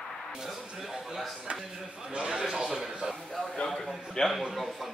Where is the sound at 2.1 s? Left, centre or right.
Right.